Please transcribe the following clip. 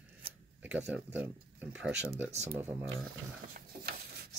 I got the impression that some of them are.